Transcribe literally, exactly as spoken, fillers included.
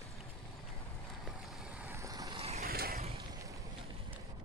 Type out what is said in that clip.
(no speech)